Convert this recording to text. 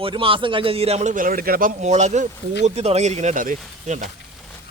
ഒരു മാസം കഴിഞ്ഞ ചീര നമ്മൾ വിളവെടുക്കണം. അപ്പം മുളക് പൂത്തി തുടങ്ങിയിരിക്കണം കേട്ടോ. അത് ഇത് കണ്ട.